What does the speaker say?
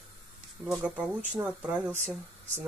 Благополучно отправился с